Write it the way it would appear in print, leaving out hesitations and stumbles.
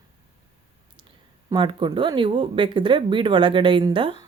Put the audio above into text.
ಮಾಡಿಕೊಂಡು ನೀವು ಬೇಕಿದ್ದರೆ ಬೀಡ್ ಒಳಗಡೆಯಿಂದ.